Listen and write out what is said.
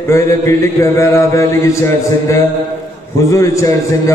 Böyle birlik ve beraberlik içerisinde, huzur içerisinde.